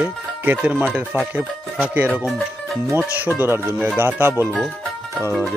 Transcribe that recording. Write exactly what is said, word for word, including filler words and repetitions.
ক্ষেতের মাঠের ফাঁকে ফাঁকে এরকম মৎস্য ধরার জন্য গাতা বলবো।